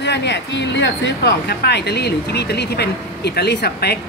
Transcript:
พื่อนๆเนี่ยที่เลือกซื้อกล่อง Kappa อิตาลีหรือ GB อิตาลีที่เป็นอิตาลีสเปค